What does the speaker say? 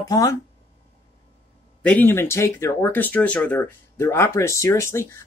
Upon. They didn't even take their orchestras or their operas seriously.